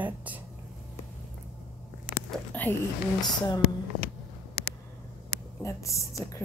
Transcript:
I eaten some. That's the.